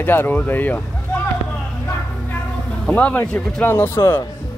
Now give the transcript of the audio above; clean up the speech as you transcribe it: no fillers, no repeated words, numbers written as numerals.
De Haroldo aí, ó. Vamos lá, Valentim, continuar a nossa.